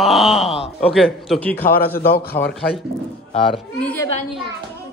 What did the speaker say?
ওকে, তো কি খাবার আছে দাও, খাবার খাই। আর নিজে বানিয়ে।